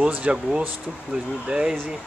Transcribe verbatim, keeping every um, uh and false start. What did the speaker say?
doze de agosto de dois mil e dez e